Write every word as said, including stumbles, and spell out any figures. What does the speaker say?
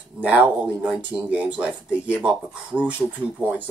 Now only nineteen games left. They give up a crucial two points.